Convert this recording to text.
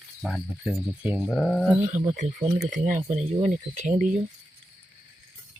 บานเป็นเครื่องเป็นเคียงเบิด เออคันบ่ถือฝนก็สิงามกว่านี้อยู่นี่ก็แข็งดีอยู่